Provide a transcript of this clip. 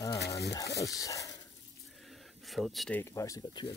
And this fillet steak. I've actually got two of